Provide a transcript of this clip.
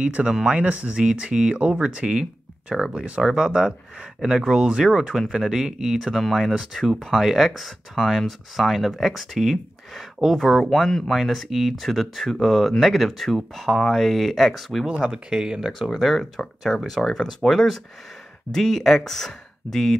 E to the minus zt over t, terribly sorry about that, integral 0 to infinity, e to the minus 2 pi x times sine of xt over 1 minus e to the negative 2 pi x. We will have a k index over there, terribly sorry for the spoilers, dx dt.